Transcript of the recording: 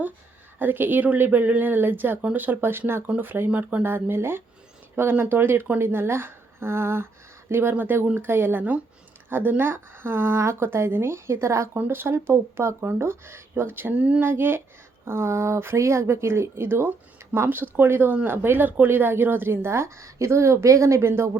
ಅದಕ್ಕೆ ಈರುಳ್ಳಿ ಬೆಳ್ಳುಳ್ಳಿನ ಲಜ್ಜೆ ಹಾಕ್ಕೊಂಡು ಸ್ವಲ್ಪ ಅರಿಶಿನ ಹಾಕ್ಕೊಂಡು ಫ್ರೈ ಮಾಡ್ಕೊಂಡಾದಮೇಲೆ ಇವಾಗ ನಾನು ತೊಳೆದು ಇಟ್ಕೊಂಡಿದ್ನಲ್ಲ ಲಿವರ್ ಮತ್ತು ಗುಂಡ್ಕಾಯಿ ಎಲ್ಲನೂ ಅದನ್ನು ಹಾಕ್ಕೋತಾ ಇದ್ದೀನಿ. ಈ ಥರ ಹಾಕ್ಕೊಂಡು ಸ್ವಲ್ಪ ಉಪ್ಪು ಹಾಕ್ಕೊಂಡು ಇವಾಗ ಚೆನ್ನಾಗಿ ಫ್ರೈ ಆಗಬೇಕು. ಇಲ್ಲಿ ಇದು ಮಾಂಸದ ಕೋಳಿದು, ಬೈಲರ್ ಕೋಳಿದಾಗಿರೋದ್ರಿಂದ ಇದು ಬೇಗನೆ ಬೆಂದೋಗ್ಬಿಡುತ್ತೆ.